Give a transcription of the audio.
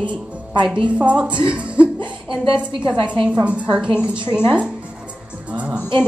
By default, and that's because I came from Hurricane Katrina. And